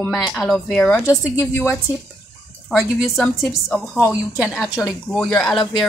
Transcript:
My aloe vera, just to give you a tip or give you some tips of how you can actually grow your aloe vera.